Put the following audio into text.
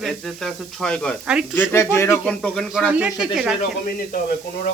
এটাতে আছে 6 গজ। আর একটু যেটা উপর দিকে, যেরকম টোকেন করা আছে সেটা সামনের দিকে রাখেন। সেরকমই নিতে হবে, কোনো।